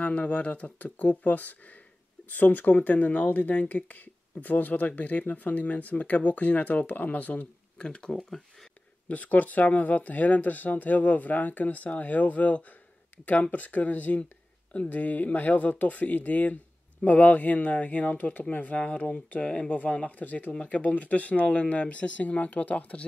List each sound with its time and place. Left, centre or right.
0.0 s speech: left
7.8 s speech: left
9.1 s speech: left
19.7 s speech: left